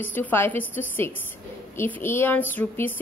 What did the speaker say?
To 5 is to 6. If A earns rupees